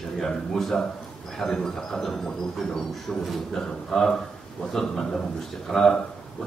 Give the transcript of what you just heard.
مشاريع ملموسة تحرر طاقتهم وتوفر لهم الشغل والدخل القار وتضمن لهم الاستقرار.